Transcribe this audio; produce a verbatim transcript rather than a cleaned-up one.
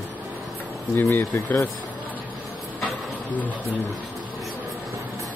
Не умеет играть.